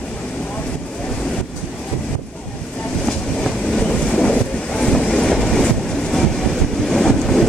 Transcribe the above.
(no speech)